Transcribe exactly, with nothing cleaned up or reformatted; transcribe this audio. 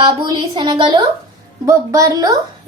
కాబూలీ శనగలు, బొబ్బర్లు.